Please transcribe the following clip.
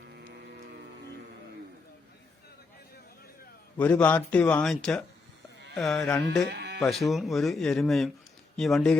ഒരു പാർട്ടി വാങ്ങിച്ച 2 പശുവും ഒരു എരുമയും ഈ വണ്ടി.